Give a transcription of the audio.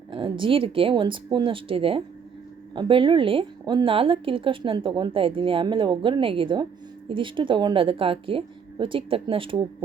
ಜೀರಿಗೆ 1 ಸ್ಪೂನಷ್ಟಿದೆ. ಬೆಳ್ಳುಳ್ಳಿ ಒಂದು 4 ಕಿಲ್ಕಷ್ಟು ನಾನು ತೊಗೊತಾ ಇದ್ದೀನಿ. ಆಮೇಲೆ ಒಗ್ಗರಣೆಗಿದು ಇದಿಷ್ಟು ತೊಗೊಂಡು ಅದಕ್ಕೆ ಹಾಕಿ ರುಚಿಗೆ ತಕ್ಕನಷ್ಟು ಉಪ್ಪು.